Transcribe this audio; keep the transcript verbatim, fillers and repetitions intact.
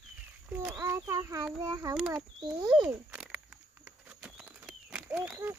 Mẹ ơi, sao hạt dưa hấu màu tím?